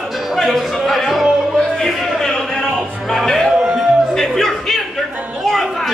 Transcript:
The praises of God. You need to get on that altar right now. If you're hindered from glorifying